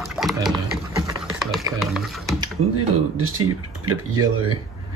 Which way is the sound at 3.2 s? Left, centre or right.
Right.